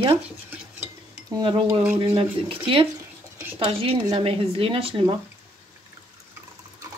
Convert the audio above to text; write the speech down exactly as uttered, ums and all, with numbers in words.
نرويو الماء كتير الطاجين لا ما يهز ليناش الماء.